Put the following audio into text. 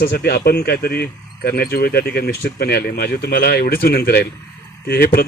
आपण काहीतरी करण्याची वेळ त्या ठिकाणी निश्चितपणे आली. माझी तुम्हाला एवढीच विनंती राहील की हे.